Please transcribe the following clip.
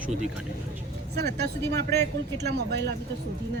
શોધી કાઢેલા છે. સર, અત્યાર સુધીમાં આપણે કુલ કેટલા મોબાઈલ આવી તો શોધીને?